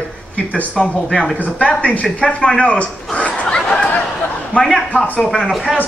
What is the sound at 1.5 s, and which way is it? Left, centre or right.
Speech, left.